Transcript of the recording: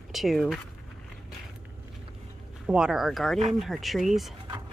to water our garden, our trees.